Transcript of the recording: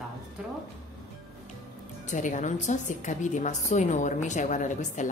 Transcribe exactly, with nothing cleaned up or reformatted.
L'altro. Cioè, raga, non so se capite, ma sono enormi. Cioè, guardate, questa è la